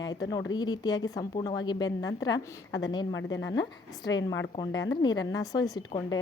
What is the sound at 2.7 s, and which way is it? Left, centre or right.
A woman's voice, left.